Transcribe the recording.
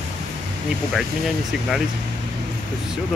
Не пугать меня, не сигналить. То есть все.